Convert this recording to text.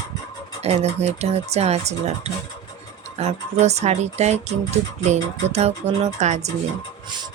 এই দেখো, এটা হচ্ছে আঁচলাটা। আর পুরো শাড়িটাই কিন্তু প্লেন, কোথাও কোনো কাজ নেই।